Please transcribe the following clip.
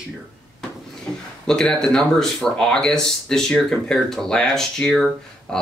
Year. Looking at the numbers for August this year compared to last year,